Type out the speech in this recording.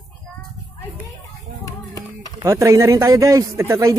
Oh, try na rin tayo guys. Nagta-try.